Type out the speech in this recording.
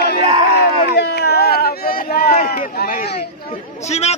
Sima.